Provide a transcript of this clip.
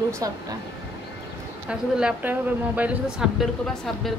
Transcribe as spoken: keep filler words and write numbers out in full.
সাপটা। আর শুধু ল্যাপটপ হবে, মোবাইলে শুধু সাপ বের করবা, সাপ বের।